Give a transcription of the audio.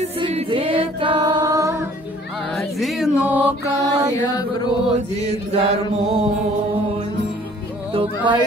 Где-то одинокая бродит гармонь. Кто